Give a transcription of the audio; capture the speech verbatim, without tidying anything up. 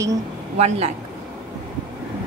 One lakh.